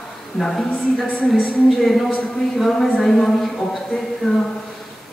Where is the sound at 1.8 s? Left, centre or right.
Centre.